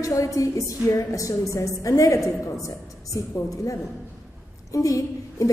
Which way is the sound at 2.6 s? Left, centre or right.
Left.